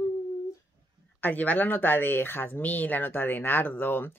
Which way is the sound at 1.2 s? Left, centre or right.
Left.